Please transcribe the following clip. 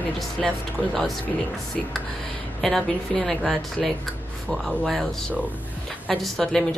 I just left because I was feeling sick, and I've been feeling like that like for a while, so I just thought let me